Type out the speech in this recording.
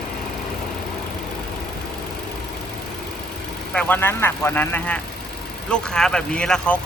แต่วันนั้นหนักกว่านั้นนะฮะ ลูกค้าแบบนี้แล้วเขา